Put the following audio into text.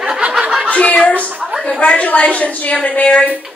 Cheers. Congratulations, Jim and Mary.